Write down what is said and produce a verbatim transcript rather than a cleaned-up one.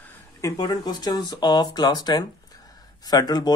Important questions of class ten, Federal Board.